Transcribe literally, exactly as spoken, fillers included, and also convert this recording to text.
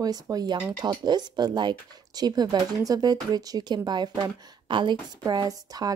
Toys for young toddlers, but like cheaper versions of it, which you can buy from AliExpress, Target.